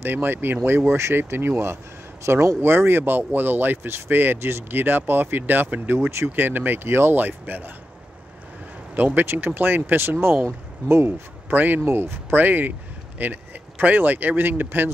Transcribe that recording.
They might be in way worse shape than you are. So don't worry about whether life is fair. Just get up off your duff and do what you can to make your life better. Don't bitch and complain, piss and moan. Move. Pray and move. Pray and pray like everything depends